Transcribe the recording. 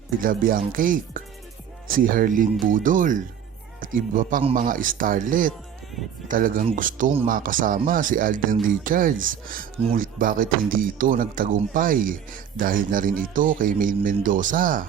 Sila Biancake, si Herlene Budol, at iba pang mga starlet. Talagang gustong makasama si Alden Richards, ngunit bakit hindi ito nagtagumpay? Dahil na rin ito kay Maine Mendoza.